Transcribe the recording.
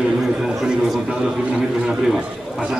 El 9 Transónico de contado los primeros metros de la prueba. Pasan.